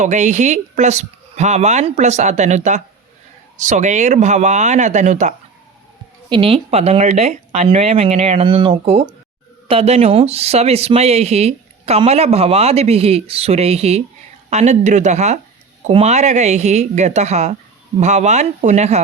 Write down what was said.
സ്വകൈഃ plus ഭവാൻ plus അതനുത, സ്വകൈർഭവാനതനുത. ഇനി പദങ്ങളുടെ അന്വയം എങ്ങനെയാണെന്ന് നോക്കൂ. തദനു സവിസ്മയൈഃ കമലഭവാദിഭിഃ സുരൈഃ അനുദ്രുതഃ കുമാരകൈഃ ഗതഃ ഭവാൻ പുനഃ.